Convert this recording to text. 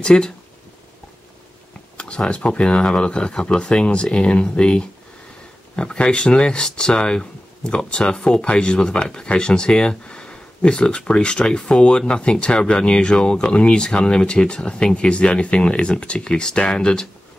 So let's pop in and have a look at a couple of things in the application list. So we've got 4 pages worth of applications here. This looks pretty straightforward, nothing terribly unusual. We've got the Music Unlimited, I think, is the only thing that isn't particularly standard.